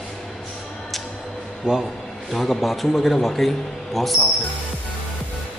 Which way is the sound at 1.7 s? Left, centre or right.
Right.